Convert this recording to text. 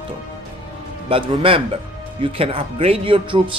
But remember, you can upgrade your troops